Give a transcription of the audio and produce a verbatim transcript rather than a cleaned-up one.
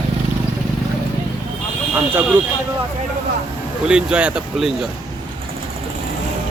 आमचा ग्रुप फुल एन्जॉय, आता फुल एन्जॉय.